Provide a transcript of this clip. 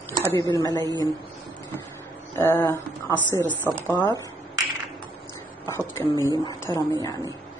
حبيب الملايين. عصير الصبار بحط كمية محترمة يعني.